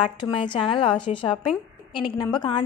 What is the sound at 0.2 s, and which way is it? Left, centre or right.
A woman's voice, centre.